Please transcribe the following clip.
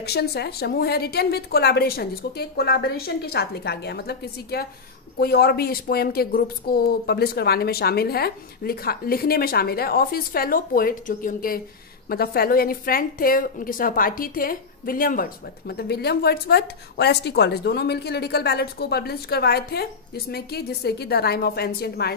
है, समूह है, written with collaboration, जिसको कि कोलैबोरेशन के साथ लिखा गया, मतलब किसी का कोई और भी इस पोएम के ग्रुप्स को पब्लिश करवाने में शामिल है, लिखने में शामिल है। Of his fellow poet, जो कि उनके मतलब फेलो यानी फ्रेंड थे, उनके सहपाठी थे, विलियम वर्ड्सवर्थ, मतलब विलियम वर्ड्सवर्थ और एस.टी. कॉलरिज दोनों मिलकर लिरिकल बैलेड्स को पब्लिश करवाए थे, जिससे कि the rime of ancient.